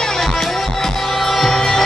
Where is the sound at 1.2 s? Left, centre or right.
Centre.